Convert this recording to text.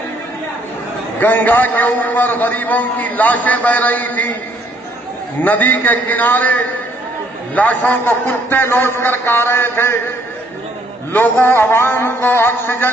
गंगा के ऊपर गरीबों की लाशें बह रही थी, नदी के किनारे लाशों को कुत्ते नोच कर खा रहे थे, लोगों अवाम को ऑक्सीजन।